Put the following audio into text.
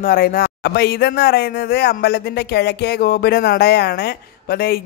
പറയുന്നത്. അപ്പോൾ ഇതെന്ന് പറയുന്നത് അമ്പലത്തിന്റെ കിഴക്കേ ഗോപുര നടയാണ്. അപ്പോൾ ദേ.